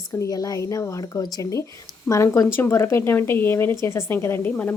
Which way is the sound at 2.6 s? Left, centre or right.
Left.